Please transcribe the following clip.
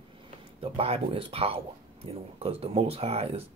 The Bible is power, you know, because the Most High is